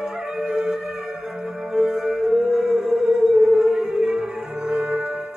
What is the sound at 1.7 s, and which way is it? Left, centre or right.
Music, centre.